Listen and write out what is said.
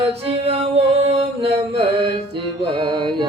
சிவ ஓம் நம சிவாய.